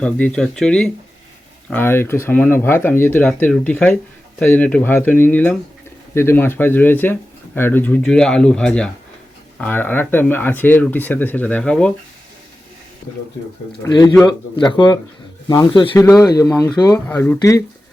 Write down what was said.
সব দিয়ে চচ্চড়ি আর একটু সামান্য ভাত। আমি যেহেতু রাত্রে রুটি খাই তাই জন্য একটু ভাতও নিয়ে নিলাম, যেহেতু মাছ ফাছ রয়েছে। আর একটু ঝুরঝুরে আলু ভাজা। আর আরেকটা আছে রুটির সাথে, সেটা দেখাবো। এই যে দেখো মাংস ছিল, এই যে মাংস আর রুটি।